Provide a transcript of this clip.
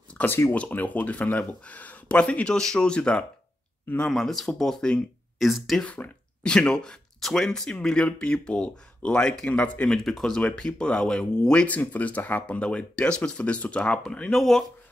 Because he was on a whole different level. But I think it just shows you that, nah, man, this football thing is different. You know, 20 million people liking that image because there were people that were waiting for this to happen, that were desperate for this to happen. And you know what?